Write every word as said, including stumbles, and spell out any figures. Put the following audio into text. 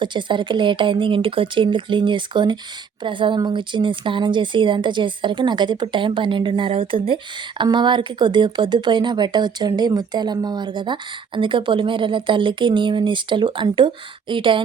వచ్చేసరికి లేట్ అయింది. ఇంటికి వచ్చి ఇల్లు క్లీన్ చేసుకొని ప్రసాదం పొంగిచ్చి నేను స్నానం చేసి ఇదంతా చేసేసరికి నాకైతే ఇప్పుడు టైం పన్నెండున్నర అవుతుంది. అమ్మవారికి కొద్దిగా పొద్దుపోయినా పెట్టవచ్చండి, ముత్యాల అమ్మవారు కదా. అందుకే పొలిమేరల తల్లికి నియమ నిష్టలు అంటూ ఈ టైం.